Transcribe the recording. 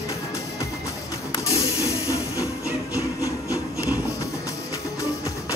(no speech)